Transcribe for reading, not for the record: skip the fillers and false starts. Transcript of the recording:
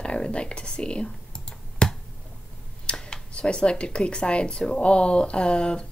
I would like to see. So I selected Creekside, so all of